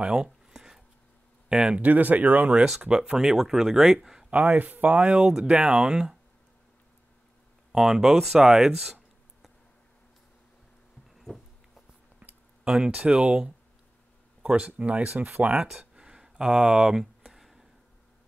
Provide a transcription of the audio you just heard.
And do this at your own risk, but for me it worked really great. I filed down on both sides until, of course, nice and flat.